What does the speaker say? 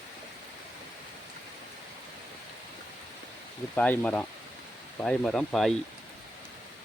இது பாய் மரம், பாய் மரம், பாய்.